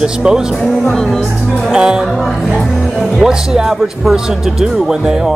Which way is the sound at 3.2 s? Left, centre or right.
Centre.